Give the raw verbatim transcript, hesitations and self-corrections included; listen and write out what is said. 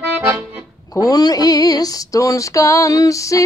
Kun istun skanssi.